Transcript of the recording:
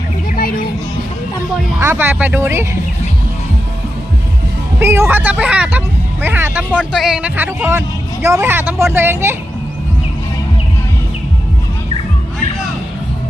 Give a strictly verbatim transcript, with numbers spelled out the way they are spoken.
หนูจะไปดูตำบลเรา เอาไปไปดูดิ พี่ยูเขาจะไปหาตำไปหาตำบลตัวเองนะคะ ทุกคน โยไปหาตำบลตัวเองดิ